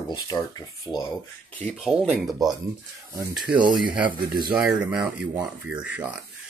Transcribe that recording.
Will start to flow. Keep holding the button until you have the desired amount you want for your shot.